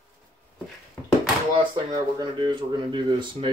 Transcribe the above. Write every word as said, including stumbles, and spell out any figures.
The last thing that we're gonna do is we're gonna do this.